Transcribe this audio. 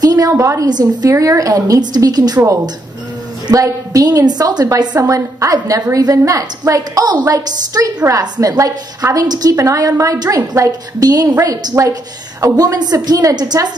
Female body is inferior and needs to be controlled. Like being insulted by someone I've never even met. Like, oh, like street harassment, like having to keep an eye on my drink, like being raped, like a woman subpoenaed to testify.